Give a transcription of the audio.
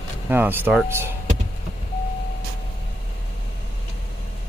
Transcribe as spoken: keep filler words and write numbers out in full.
Now it starts.